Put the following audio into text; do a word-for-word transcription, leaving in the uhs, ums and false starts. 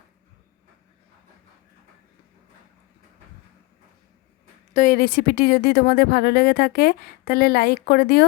তো এই রেসিপিটি যদি তোমাদের ভালো লেগে থাকে তাহলে লাইক করে দিও।